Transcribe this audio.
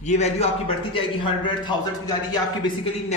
ये वैल्यू आपकी बढ़ती जाएगी, 100, 1000 में जा रही है। आपकी बेसिकली।